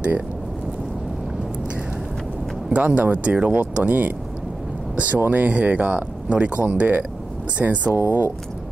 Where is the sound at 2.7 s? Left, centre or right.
Right.